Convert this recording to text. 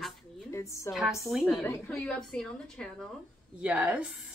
Kathleen. It's so Kathleen. Upsetting. Who you have seen on the channel. Yes.